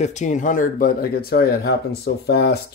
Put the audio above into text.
1500, but I could tell you it happens so fast.